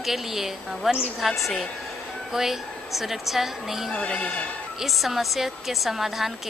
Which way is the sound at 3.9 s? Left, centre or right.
Left.